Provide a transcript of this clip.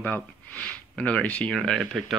About another AC unit that I picked up.